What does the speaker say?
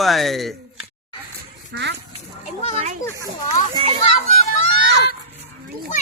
วย ฮะ ไอ้ม่วงมันกูเหรอไอ้ม่วงกู